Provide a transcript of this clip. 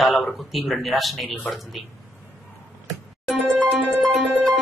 చాలా వరకు తీవ్ర నిరాశనే నిలబడుతుంది.